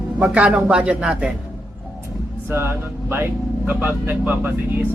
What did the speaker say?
Magkano ang budget natin? Sa ano, bike, kapag nagpapatiis,